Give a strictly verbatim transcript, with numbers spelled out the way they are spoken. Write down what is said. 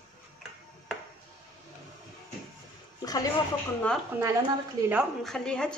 نخليوها فوق النار، قلنا على نار قليله، نخليها.